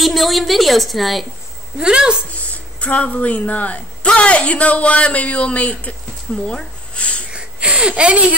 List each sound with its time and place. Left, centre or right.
0.0 s a woman's voice: centre
1.8 s a woman's voice: centre
2.3 s speech: left
7.3 s a sound: right
8.0 s speech: right